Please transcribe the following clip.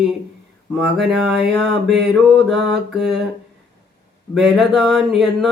മകനായ ബെരോദാക്ക് ബലദാൻ എന്ന